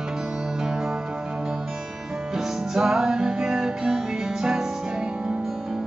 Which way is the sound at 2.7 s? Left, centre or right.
Centre.